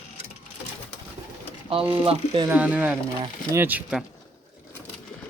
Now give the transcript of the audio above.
Allah belanı vermeye. Niye çıktın?